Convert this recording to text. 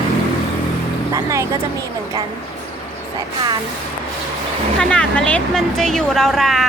ด้านในก็จะมีเหมือนกัน สายพาน ขนาดเมล็ดมันจะอยู่ราว